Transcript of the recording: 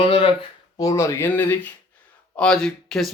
Kullanarak boruları yeniledik. Acil kesme.